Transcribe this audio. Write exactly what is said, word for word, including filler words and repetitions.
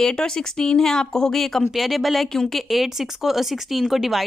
Eight और sixteen है, आप कहोगे ये कंपेरेबल है क्योंकि एट सिक्स को सिक्सटीन को डिवाइड।